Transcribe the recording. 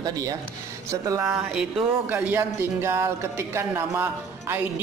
Tadi ya. Setelah itu kalian tinggal ketikkan nama ID.